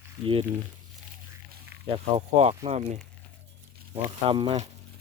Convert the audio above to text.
ยืน อยากเข้าคอกเนาะครับนี่ หัวค่ำมา